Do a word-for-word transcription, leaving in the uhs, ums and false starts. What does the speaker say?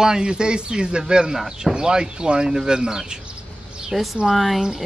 Wine you taste is the Vernaccia, white wine Vernaccia. This wine